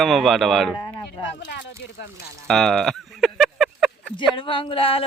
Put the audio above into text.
పాట పాడు. జడి బంగులాలో.